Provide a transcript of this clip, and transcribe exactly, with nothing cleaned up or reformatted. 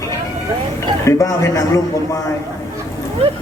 พี่บ้าวให้นางลุ่มบ่ไม้.